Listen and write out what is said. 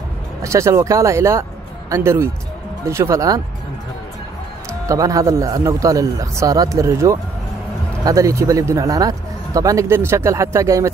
الشاشة الوكالة إلى اندرويد. بنشوف الآن. طبعا هذا النقطة للاختصارات للرجوع. هذا اليوتيوب اللي بدون إعلانات. طبعا نقدر نشغل حتى قائمة.